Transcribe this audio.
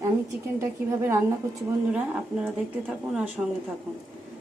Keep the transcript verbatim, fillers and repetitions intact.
আমি চিকেনটা কিভাবে রান্না করছি বন্ধুরা, আপনারা দেখতে থাকুন আর সঙ্গে থাকুন।